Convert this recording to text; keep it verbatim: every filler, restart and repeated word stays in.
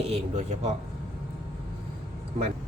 เองโดยเฉพาะ มัน